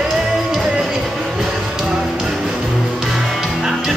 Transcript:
Yeah, yes, Lord. I'm just.